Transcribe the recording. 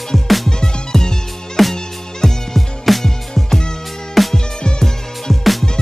(no speech)